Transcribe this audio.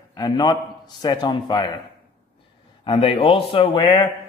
and not set on fire. And they also wear